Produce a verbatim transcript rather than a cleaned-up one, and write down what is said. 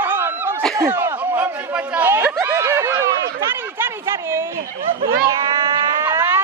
Cari, cari, cari. Ya.